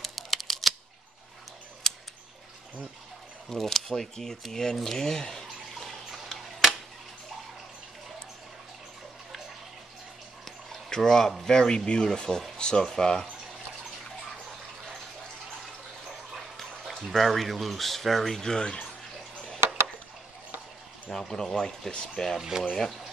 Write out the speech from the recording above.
A little flaky at the end here. Draw very beautiful so far. Very loose, very good. Now I'm gonna light this bad boy up.